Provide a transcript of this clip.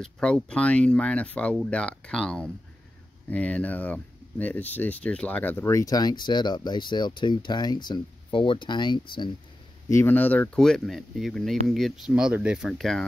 Propanemanifold.com, and it's just like a 3-tank setup. They sell 2 tanks and 4 tanks and even other equipment. You can even get some other different